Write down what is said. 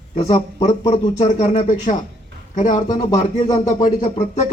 त्याचा परत परत उच्चार करण्यापेक्षा खऱ्या अर्थानं भारतीय जनता पार्टीच्या प्रत्येक.